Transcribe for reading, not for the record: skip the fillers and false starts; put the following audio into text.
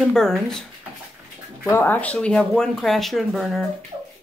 And burns. Well, actually, we have one crasher and burner.